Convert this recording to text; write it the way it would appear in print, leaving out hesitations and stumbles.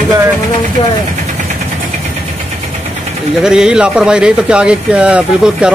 अगर यही लापरवाही रही तो क्या आगे बिल्कुल क्या?